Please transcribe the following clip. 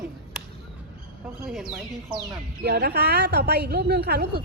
เขาเคยเห็นไหมคิงคองนั่น เดี๋ยวนะคะ ต่อไปอีกรูปหนึ่งค่ะรูปสุด